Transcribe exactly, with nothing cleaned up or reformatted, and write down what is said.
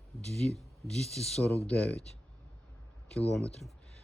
Дві- двісті сорок дев'ять кілометрів.